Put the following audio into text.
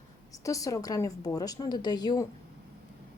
140 грамів борошна додаю.